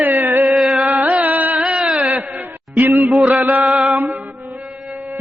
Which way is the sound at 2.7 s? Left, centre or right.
Right.